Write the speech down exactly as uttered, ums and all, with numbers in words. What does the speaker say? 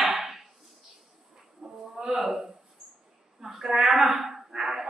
អឺមកក្រាមក្រាម។